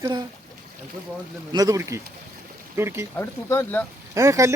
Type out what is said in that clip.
എന്നത് പിടിക്ക്, ഇത് പിടിക്ക്. അവിടെ തൂക്കാനില്ല. കല്ല്.